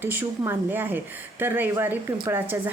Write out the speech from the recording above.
शुभ मानले आहे. तर रविवारी पिंपळाच्या